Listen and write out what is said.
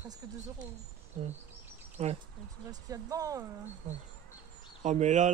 Presque 2 euros. Ouais. Et tu vois ce qu'il y a devant. Ah, mais là,